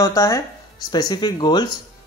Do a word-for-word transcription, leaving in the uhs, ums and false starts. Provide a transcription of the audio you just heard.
होता है? Specific goals.